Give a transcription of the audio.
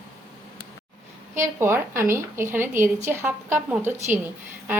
এরপর আমি এখানে দিয়ে দিচ্ছি হাফ কাপ মতো চিনি। আর